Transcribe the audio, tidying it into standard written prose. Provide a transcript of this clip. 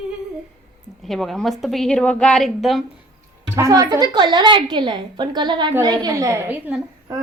हे बघा, मस्तपैकी हिरवगार एकदम छान. असं वाटतं कलर ॲड केलाय, पण कलर ॲड नाही केलाय. बघितलं ना?